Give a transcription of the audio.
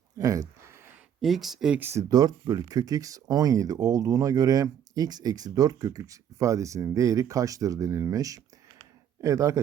Evet. X eksi 4 bölü kök x 17 olduğuna göre x eksi 4 kök x ifadesinin değeri kaçtır denilmiş. Evet arkadaşlar.